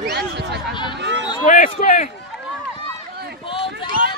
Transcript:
Square, square.